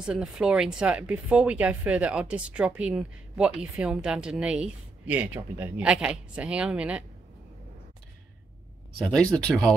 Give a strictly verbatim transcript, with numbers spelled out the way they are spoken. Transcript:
In the flooring. So before we go further, I'll just drop in what you filmed underneath. Yeah, drop it in, yeah. Okay, so hang on a minute. So these are the two holes.